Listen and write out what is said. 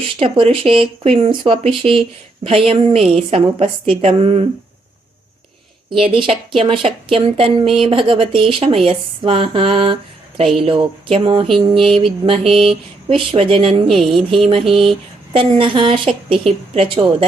दुष्टपुरुषे क्विं स्वपिषि भयं मे समुपस्थितम्। यदि शक्यमशक्यं तन्मे भगवती शमय स्वाहा। त्रैलोक्यमोहिन्यै विद्महे विश्वजनन्यै धीमहि तन्नः शक्तिः प्रचोदयात्।